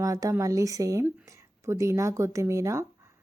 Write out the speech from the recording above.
తర్వాత మళ్ళీ సేమ్ పుదీనా, కొత్తిమీర.